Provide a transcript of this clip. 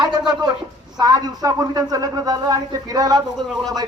काय त्यांचा दोष? 6 दिवसापूर्वी त्यांचं लग्न झालं आणि ते फिरायला दोघं नवरा बायको.